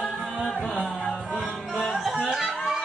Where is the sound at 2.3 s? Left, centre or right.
Centre.